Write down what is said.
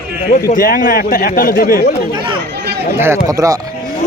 তুই দেখ না, একটা একটা হলে দেবে। দেখা যাক কতটা।